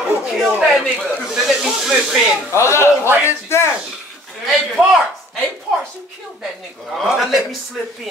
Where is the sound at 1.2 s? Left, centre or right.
Centre.